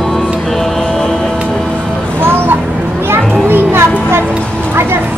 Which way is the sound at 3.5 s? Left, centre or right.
Right.